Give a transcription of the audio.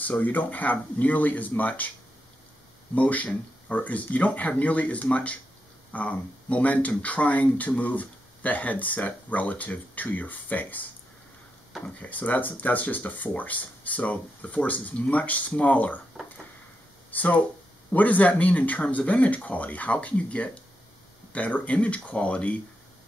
So you don't have nearly as much motion, or you don't have nearly as much momentum trying to move the headset relative to your face. Okay, so that's just a force. So the force is much smaller. So what does that mean in terms of image quality? How can you get better image quality?